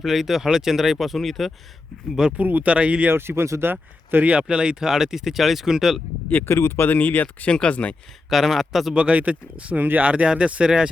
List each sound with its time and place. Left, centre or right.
0.0 s speech: centre
2.4 s speech: right
2.6 s speech: right
3.1 s speech: right
4.2 s speech: right
4.4 s speech: right
6.4 s speech: left
7.5 s speech: left
8.3 s speech: centre
9.0 s speech: right
9.7 s speech: right
10.0 s speech: right